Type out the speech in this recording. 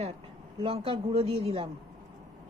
লঙ্কার গুঁড়ো দিয়ে দিলাম।